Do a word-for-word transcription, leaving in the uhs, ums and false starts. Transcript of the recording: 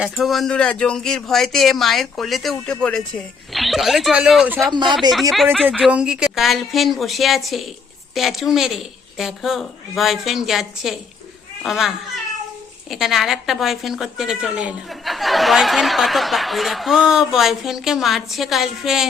দেখো বন্ধুরা, জঙ্গির ভয়তে মায়ের কোলেতে উঠে পড়েছে। চলো চলো, সব মা বেরিয়ে পড়েছে জঙ্গিকে। গার্লফ্রেন্ড বসে আছে স্ট্যাচু মেরে। দেখো বয়ফ্রেন্ড যাচ্ছে। ওমা, এখানে আর একটা বয়ফ্রেন্ড করতে চলে এলো। বয়ফ্রেন্ড কত, ওই দেখো বয়ফ্রেন্ডকে মারছে গার্লফ্রেন্ড।